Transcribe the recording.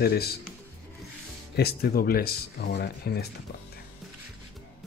Es este doblez ahora en esta parte.